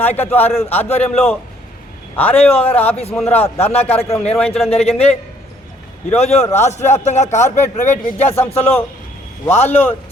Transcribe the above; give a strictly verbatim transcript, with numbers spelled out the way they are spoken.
నాయకత్వ ఆధ్వర్యంలో ఆర్ఐఓ గారి ఆఫీస్ ముందర ధర్నా కార్యక్రమం నిర్వహించడం జరిగింది. ఈరోజు రాష్ట్ర వ్యాప్తంగా కార్పొరేట్, ప్రైవేట్ విద్యా సంస్థలు వాళ్ళు.